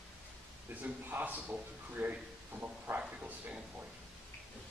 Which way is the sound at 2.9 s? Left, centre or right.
Right.